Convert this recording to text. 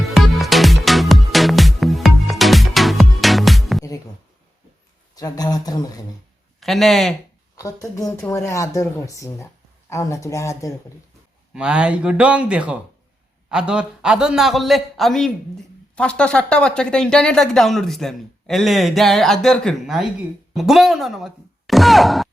এরে গো, তোরা গালাতার না কেনে? কেনে? কতদিন তোমারে আদর করছি না, আও না তোরা আদর করি। মাই গো, ডং দেখো। আদর আদর না করলে আমি পাঁচটা সাতটা বাচ্চা কিতা ইন্টারনেট থাকি ডাউনলোড দিছিলাম নি? এলে আদর কর, মাই গো। ঘুমাও না, না মাতি।